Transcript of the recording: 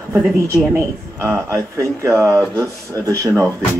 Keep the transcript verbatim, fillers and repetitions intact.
For the V G M As? Uh, I think uh, this edition of the